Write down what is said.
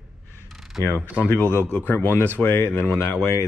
You know, some people, they'll crimp one this way and then one that way.